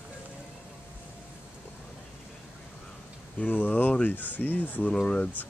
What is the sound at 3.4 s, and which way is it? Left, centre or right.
Speech, left.